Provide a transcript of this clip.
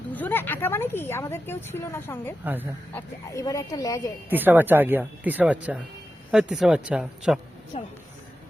দুজনে একা মানে কি, আমাদের কেউ ছিল না সঙ্গে। আচ্ছা। এবারে একটা লেজে। तीसरा बच्चा आ गया, तीसरा बच्चा, तीसरा बच्चा, चल। চলো।